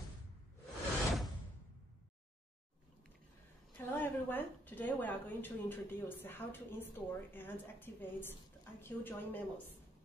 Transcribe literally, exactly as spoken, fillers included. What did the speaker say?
Hello everyone, today we are going to introduce how to install and activate the I Q Join Memos.